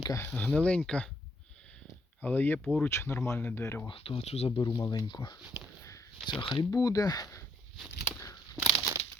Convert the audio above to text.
Гниленька, але є поруч нормальне дерево, то цю заберу маленьку. Ця хай буде.